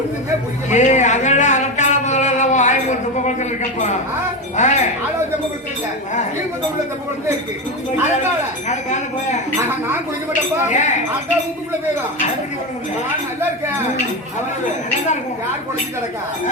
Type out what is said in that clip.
ஒண்ணுமே புரிய ஏ அதெல்லாம் அதற்கான முதல்ல ஆயமூர் துப்ப குளத்துல இருக்கப்பா. ஆ? ஆளாவது தெப்ப குளத்துல இல்ல, கீழ்பக்கம் உள்ள தெப்ப குளத்துல இருக்கு. அதனால நாளைக்கு காலைல போய. ஆஹா, நான் குளிக்க மாட்டேன்ப்பா. ஏன்? அதான் வீட்டுக்குள்ள போயிடும். அதை பத்தி ஒண்ணும் இல்லை. நான் நல்லா இருக்கேன். அவ்வளவு. நல்லா தான் இருக்கும். யார் குளிச்சு கிடக்கா?